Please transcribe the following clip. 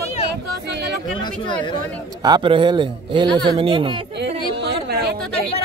Estos son de los que los bichos se ponen. Ah, pero es L, L femenino. No importa. Esto también.